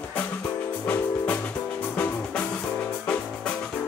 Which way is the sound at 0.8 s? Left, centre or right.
Centre.